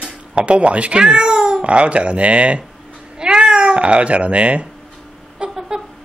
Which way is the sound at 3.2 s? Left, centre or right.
Centre.